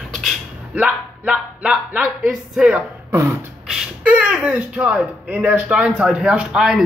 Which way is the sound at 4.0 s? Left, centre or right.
Centre.